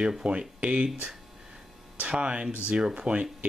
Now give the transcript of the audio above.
0.8 times 0.8.